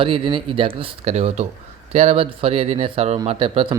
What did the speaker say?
ફરિયાદીને ઈજાગ્રસ્ત કર્યો હતો. ત્યારબાદ ફરિયાદીને સારવાર માટે પ્રથમ